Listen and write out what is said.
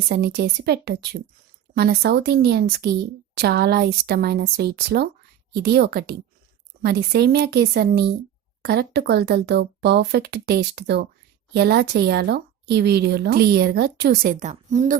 కేసర్ని చేసి పెట్టొచ్చు. మన సౌత్ ఇండియన్స్కి చాలా ఇష్టమైన స్వీట్స్లో ఇది ఒకటి. మరి సేమియా కేసర్ని కరెక్ట్ కొలతలతో పర్ఫెక్ట్ టేస్ట్తో ఎలా చేయాలో ఈ వీడియోలో క్లియర్గా చూసేద్దాం. ముందు.